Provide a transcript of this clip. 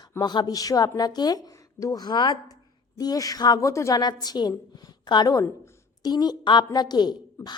মহাবিশ্ব আপনাকে দু হাত দিয়ে স্বাগত জানাচ্ছেন, কারণ তিনি আপনাকে।